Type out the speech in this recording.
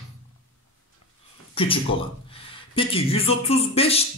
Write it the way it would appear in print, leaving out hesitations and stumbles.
Küçük olan. Peki 135